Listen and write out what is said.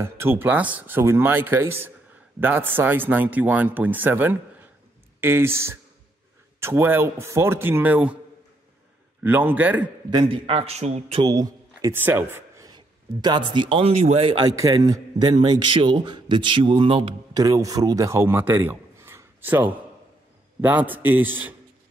ToolPlus. So in my case, that size 91.7 is 12, 14 mil longer than the actual tool itself. That's the only way I can then make sure that she will not drill through the whole material. So that is